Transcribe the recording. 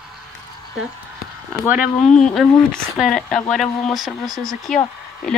Tá? Agora eu vou esperar, agora eu vou mostrar pra vocês aqui, ó. Ele